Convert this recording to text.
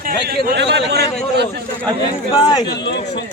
ভাই।